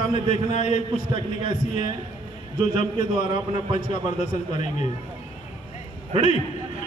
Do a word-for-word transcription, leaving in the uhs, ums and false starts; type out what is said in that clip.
हमने देखना है, ये कुछ टेक्निक ऐसी है जो जंप के द्वारा अपना पंच का प्रदर्शन करेंगे। रेडी?